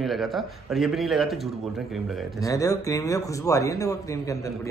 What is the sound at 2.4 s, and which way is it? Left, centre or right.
Speech, centre.